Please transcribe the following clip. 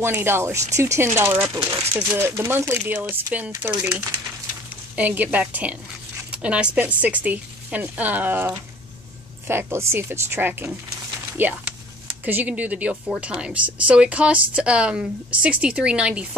$20, two $10 UpRewards, because the monthly deal is spend 30 and get back 10. And I spent 60, and in fact, let's see if it's tracking. Yeah, because you can do the deal 4 times. So it cost $63.95.